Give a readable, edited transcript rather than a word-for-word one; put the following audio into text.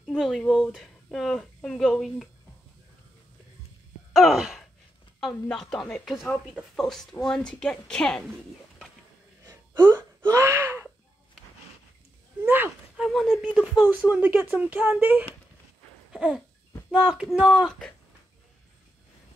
Willy World. I'm going. Ugh. I'll knock on it because I'll be the first one to get candy. Huh? Ah! Now, I want to be the first one to get some candy. Knock, knock.